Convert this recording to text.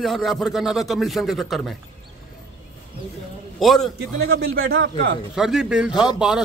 यहाँ रेफर करना था कमीशन के चक्कर में। और कितने का बिल बैठा आपका? सर जी बिल था 12।